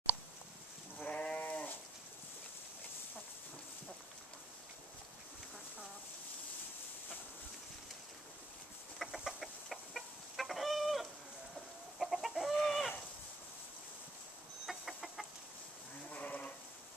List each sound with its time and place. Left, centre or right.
0.9 s sheep: centre
1.4 s goat: left
8.9 s chicken: centre
12.5 s chicken: centre
14.7 s chicken: centre
16.1 s sheep: left